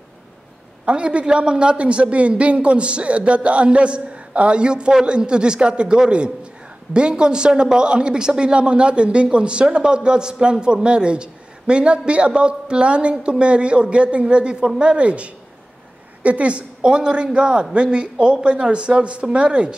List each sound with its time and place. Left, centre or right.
0.8 s a man's voice: right